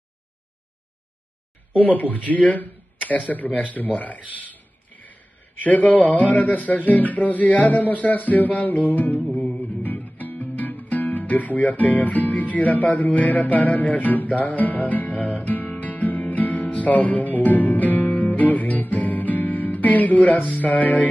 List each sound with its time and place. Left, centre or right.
1.8 s music: left
4.4 s a sound: left
5.6 s music: left
9.8 s speech: left
15.7 s music: left